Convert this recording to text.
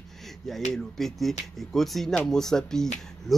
Ya ye lopete ekoti na mosapi.